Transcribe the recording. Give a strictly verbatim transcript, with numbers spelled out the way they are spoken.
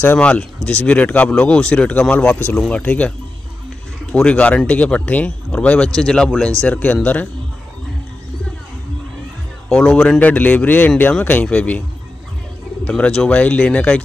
है माल, जिस भी रेट का आप लोगे उसी रेट का माल वापस लूँगा, ठीक है। पूरी गारंटी के पट्टे हैं। और भाई बच्चे जिला बुलंदशहर के अंदर हैं, all over India delivery है, इंडिया में कहीं पे भी। तो मेरा जो भाई लेने का।